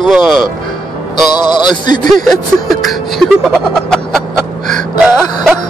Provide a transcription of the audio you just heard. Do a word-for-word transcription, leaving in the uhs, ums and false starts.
What? Oh, she dancing.